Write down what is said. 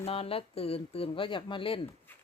นอนแล้วตื่น ตื่นก็อยากมาเล่น